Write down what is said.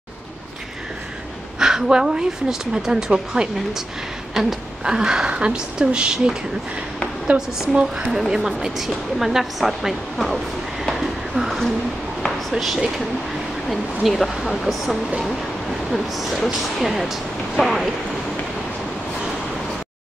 Well, I finished my dental appointment and I'm still shaken. There was a small hole in one of my teeth, in my left side of my mouth. Oh, I'm so shaken. I need a hug or something. I'm so scared. Bye.